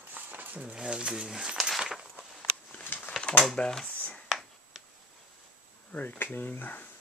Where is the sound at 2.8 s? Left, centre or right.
Left.